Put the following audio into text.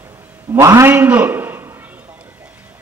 वहा इंदोर।